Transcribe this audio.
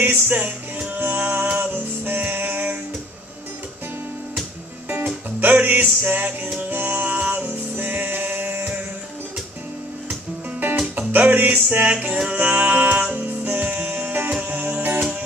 Second love affair. A 30-second love affair. A 30-second love affair.